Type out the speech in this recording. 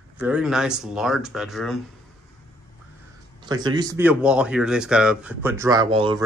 Very nice large bedroom. It's like there used to be a wall here. They just gotta put drywall over.